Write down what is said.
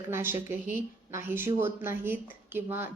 कीटकनाशकही नाहीशी होत नाहीत किंवा.